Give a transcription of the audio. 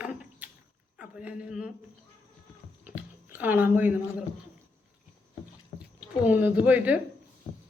അപ്പോൾ ഞാനൊന്ന് കാണാൻ പോയിന്ന് മാത്രം. പോകുന്നത് പോയിട്ട്.